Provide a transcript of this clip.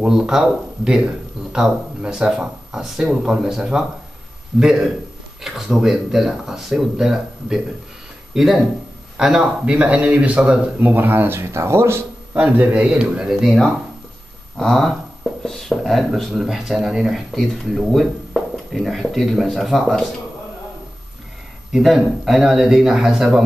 ونلقاو BE، نلقاو المسافة AC ونلقاو المسافة BE، كيقصدوا به الضلع AC والضلع BE. إذا أنا بما أنني بصدد مبرهنة فيثاغورس غنبدا بها هي الأولى. لدينا السؤال باش البحث أنا لنحدد في الأول، لنحدد المسافة AC. إذا أنا لدينا حسب.